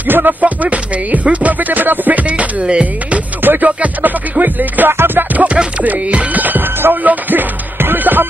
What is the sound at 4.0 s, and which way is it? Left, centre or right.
Music, right.